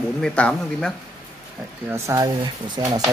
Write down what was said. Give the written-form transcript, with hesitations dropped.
48 cm. Đấy, thì là size của xe là size.